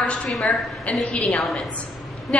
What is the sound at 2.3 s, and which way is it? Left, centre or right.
Speech, centre.